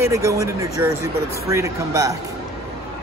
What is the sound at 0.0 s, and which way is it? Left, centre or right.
Speech, centre.